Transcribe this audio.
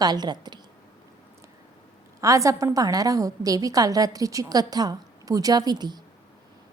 कालरात्री. आज आपण पाहणार आहोत देवी कालरात्रीची कथा, पूजाविधी.